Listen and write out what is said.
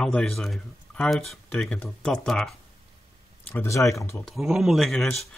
Haal deze er even uit. Betekent dat dat daar aan de zijkant wat rommeliger is.